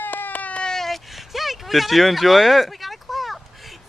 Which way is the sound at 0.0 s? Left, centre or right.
Left.